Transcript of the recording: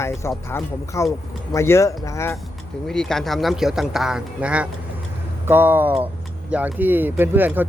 สอบถามผมเข้ามาเยอะนะฮะถึงวิธีการทำน้ำเขียวต่างๆนะฮะ ก็ อย่างที่เพื่อนๆเข้า